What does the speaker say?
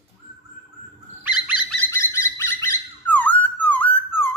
(no speech)